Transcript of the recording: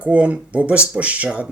Закон, бо безпощадний.